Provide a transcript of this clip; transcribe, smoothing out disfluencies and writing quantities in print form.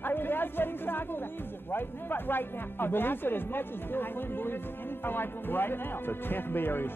I mean, that's what he's talking about. Believes it right now. But right now. He believes it as much as Bill Clinton believes anything. Oh, I believe it. right now. The Tampa Bay area.